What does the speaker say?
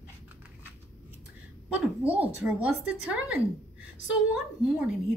But Walter was determined. So one morning he